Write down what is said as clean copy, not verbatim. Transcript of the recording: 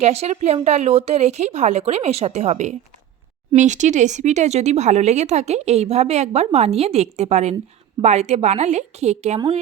গ্যাসের ফ্লেমটা লোতে রেখেই ভালো করে মেশাতে হবে। মিষ্টির রেসিপিটা যদি ভালো লেগে থাকে এইভাবে একবার বানিয়ে দেখতে পারেন। বাড়িতে বানালে খেয়ে কেমন